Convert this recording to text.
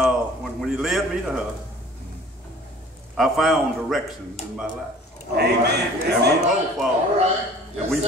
When he led me to her, I found directions in my life. Amen. And we both